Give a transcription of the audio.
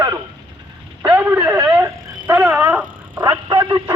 దేవుడే తన రక్తాన్ని.